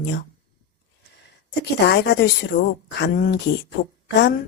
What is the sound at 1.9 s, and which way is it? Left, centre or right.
Speech, left.